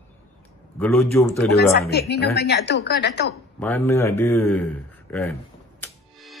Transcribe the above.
Gelojoh betul dia orang Orang sakit ni. Minum banyak tu ke, Datuk? Mana ada kan?